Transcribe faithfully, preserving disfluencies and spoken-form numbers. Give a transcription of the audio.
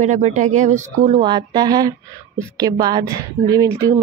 मेरा बेटा गया है स्कूल, वो आता है उसके बाद भी मिलती हूँ।